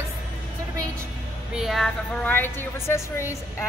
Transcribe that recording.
To the beach, we have a variety of accessories.